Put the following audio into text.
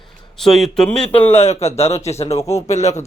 so ఈ 9 పిల్లల యొక్క ధర వచ్చేసి, అంటే ఒక్కొక్క పిల్ల యొక్క